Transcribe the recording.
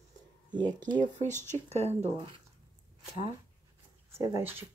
E aqui eu fui esticando, ó, tá? Você vai esticando.